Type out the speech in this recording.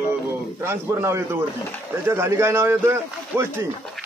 Transfer नाव येतं वरती, त्याच्या खाली काय नाव येतं? पोस्टिंग.